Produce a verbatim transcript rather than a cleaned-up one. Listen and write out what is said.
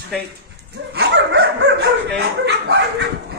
Stay. Stay.